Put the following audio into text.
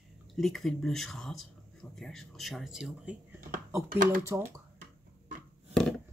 Liquid blush gehad voor kerst van Charlotte Tilbury. Ook Pillow Talk.